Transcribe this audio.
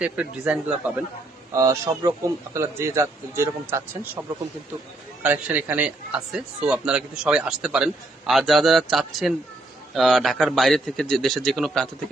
টাইপের ডিজাইনগুলো পাবেন। সব রকম আপনারা যে যেরকম চাচ্ছেন সব রকম কিন্তু কালেকশন এখানে আছে। সো আপনারা কিন্তু সবাই আসতে পারেন। আর যারা যারা চাচ্ছেন ঢাকার বাইরে থেকে, যে দেশের যে কোনো প্রান্ত থেকে।